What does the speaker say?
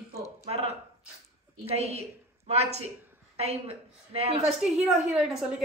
இப்போ வர்றான். கை, watch, time. நீ ஃபர்ஸ்ட் ஹீரோ ஹீரோயினை சொல்லி.